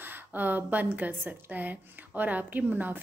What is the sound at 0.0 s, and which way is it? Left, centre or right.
A woman's voice, right.